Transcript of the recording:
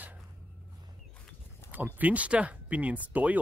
Am Pfingschte bin ich ins Tal.